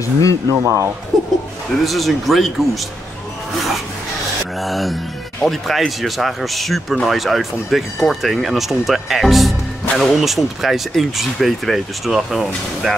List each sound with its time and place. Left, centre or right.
0.0 s speech: left
0.5 s speech: right
1.1 s music: centre
1.9 s speech: centre
4.6 s speech: centre